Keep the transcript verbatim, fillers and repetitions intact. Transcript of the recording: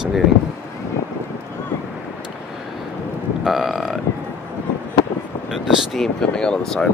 Fascinating. Uh, the steam coming out of the side.